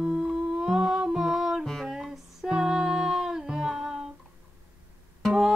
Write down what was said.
Όμορφες αγαπώ.